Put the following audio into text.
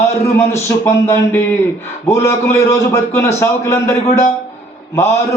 మారు మనస్సు పొందండి. భూలోకంలో ఈరోజు బతుకున్న సేవకులందరూ కూడా మారు.